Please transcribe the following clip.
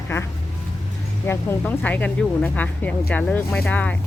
ค่ะ ยังคงต้องใช้กันอยู่นะคะ ยังจะเลิกไม่ได้